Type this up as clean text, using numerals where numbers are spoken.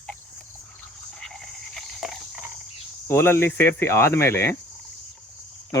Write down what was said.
ಹೋಲಲ್ಲಿ ಸೇರಿಸಿ ಆದಮೇಲೆ.